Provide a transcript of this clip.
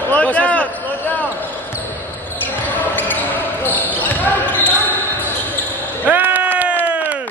Slow it down, slow it down. Hey!